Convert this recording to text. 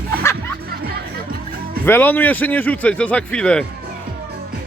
Welonu jeszcze nie rzucaj, to za chwilę.